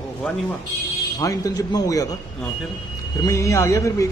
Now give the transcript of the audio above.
हुआ नहीं हुआ? हाँ, इंटर्नशिप में हो गया था। हाँ, फिर? फिर मैं यहीं आ गया, फिर।